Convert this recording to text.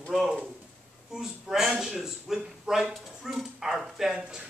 Grow, whose branches with ripe fruit are bent.